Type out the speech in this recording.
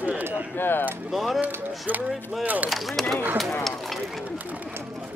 Yeah. With honor, chivalry, play on. Three names now.